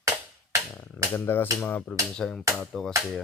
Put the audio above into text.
Yan. Maganda kasi mga probinsya yung pato kasi.